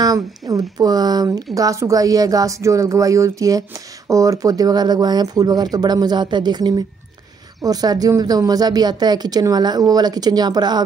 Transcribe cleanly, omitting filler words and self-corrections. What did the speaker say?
घास उगाई है, घास जो लगवाई होती है और पौधे वगैरह लगवाए हैं, फूल वगैरह, तो बड़ा मज़ा आता है देखने में। और सर्दियों में तो मज़ा भी आता है किचन वाला, वो वाला किचन जहाँ पर।